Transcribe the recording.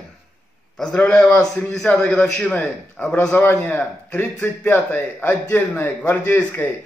Поздравляю вас с 70-й годовщиной образования 35-й отдельной гвардейской